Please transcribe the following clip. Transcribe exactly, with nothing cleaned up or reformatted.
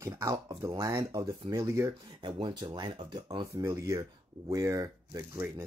Came out of the land of the familiar and went to the land of the unfamiliar where the greatness.